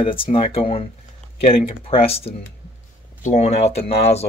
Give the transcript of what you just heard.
That's not getting compressed and blowing out the nozzle.